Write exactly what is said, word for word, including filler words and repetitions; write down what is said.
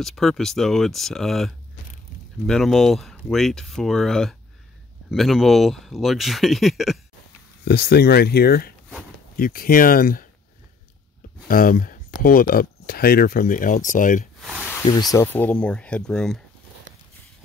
Its purpose, though, it's uh, minimal weight for uh, minimal luxury. This thing right here, you can um, pull it up tighter from the outside, give yourself a little more headroom.